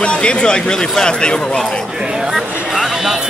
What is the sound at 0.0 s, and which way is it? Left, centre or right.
Speech, left.